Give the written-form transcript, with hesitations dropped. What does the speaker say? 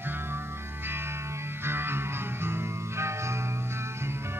(no speech)